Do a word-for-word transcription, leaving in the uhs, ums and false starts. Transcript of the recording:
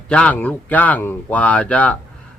จ้างลูกจ้างกว่าจะ